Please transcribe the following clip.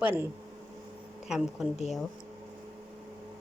ปิ้น ทำคนเดียว